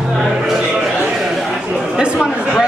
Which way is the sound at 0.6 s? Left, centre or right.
Right.